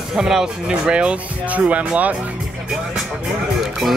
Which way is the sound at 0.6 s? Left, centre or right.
Centre.